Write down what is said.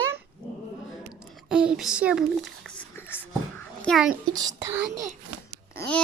Bir şey bulacaksınız. Yani üç tane.